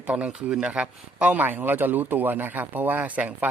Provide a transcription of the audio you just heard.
ตอนกลางคืนนะครับ เป้าหมายของเราจะรู้ตัวนะครับ เพราะว่าแสงไฟ